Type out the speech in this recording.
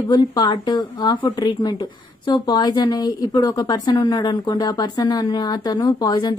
Part of treatment. So poison, ఇప్పుడు ఒక person ఉన్నాడు అనుకోండి, ఆ పర్సన్ అతను పాయిజన్.